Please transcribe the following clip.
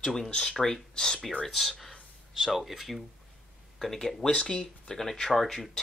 Doing straight spirits. So if you're going to get whiskey, they're going to charge you.